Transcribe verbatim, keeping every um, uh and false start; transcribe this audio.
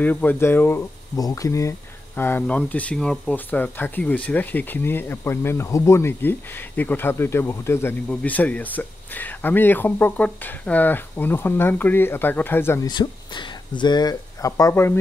পৰ্যায়ৰ বহুখিনি নন টিচিঙৰ পষ্ট থাকি গৈছিলে, সেইখিনি এপইণ্টমেণ্ট হ'ব নেকি, এই কথাটো এতিয়া বহুতে জানিব বিচাৰি আছে। আমি এই সম্পৰ্কত অনুসন্ধান কৰি এটা কথাই জানিছোঁ যে আপাৰ প্ৰাইমেৰী।